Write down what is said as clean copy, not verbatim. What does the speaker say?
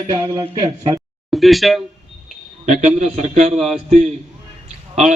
ಆಗ್ಲಕ್ಕೆ ಉದ್ದೇಶ. ಯಾಕಂದ್ರೆ ಸರ್ಕಾರದ ಆಸ್ತಿ.